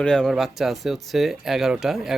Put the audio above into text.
আমার বাচ্চা আছে হচ্ছে 11টা।